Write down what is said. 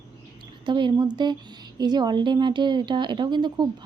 তবে এর মধ্যে এই যে অলডে ম্যাটের এটাও কিন্তু খুব।